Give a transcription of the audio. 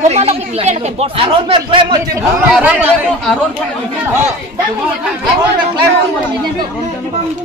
Aron pen klem, aron, aron. Aron pen klem.